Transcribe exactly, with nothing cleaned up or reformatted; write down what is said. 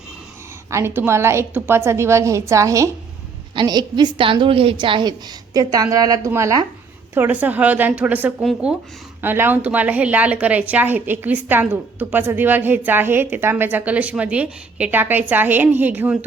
आणि तुम्हाला एक तुपाचा दिवा घ्यायचा आहे आणि एकवीस तांदूळ घ्यायचे आहेत. त्या तांदळाला तुम्हाला थोडंसं हळद आणि थोडंसं कुंकू लावून तुम्हाला हे लाल करायचे आहेत. एकवीस तांदूळ, तुपाचा दिवा घ्यायचा आहे, ते तांब्याच्या कलशमध्ये हे टाकायचं आहे आणि हे घेऊन.